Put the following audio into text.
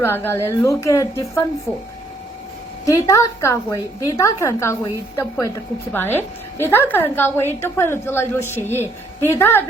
တာကလည်း local defense force ဒေသကာကွယ်ဒေသခံကာကွယ်ရေးတပ်ဖွဲ့တစ်ခုဖြစ်ပါတယ်။ဒေသခံကာကွယ်ရေးတပ်ဖွဲ့လို့ပြောလိုက်လို့ရှိရင်ဒေသ